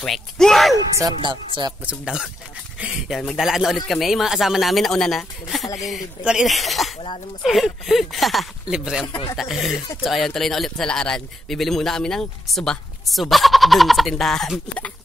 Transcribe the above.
Kwek. Sarap daw, sarap, busog daw. Yan, magdalaan na ulit kami. Yung mga kasama namin, nauna na. Talaga yung libre. Wala nang masarap. Libre ang puta. So ayan, tuloy na ulit sa laaran. Bibili muna kami ng suba. Suba dun sa tindahan.